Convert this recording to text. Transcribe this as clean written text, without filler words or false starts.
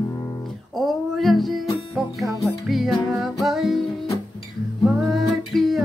Hoje a jiboca vai piar, vai, vai piar.